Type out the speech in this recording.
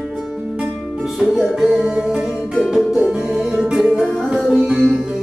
Yo soy aquel que por tenerte da la vida.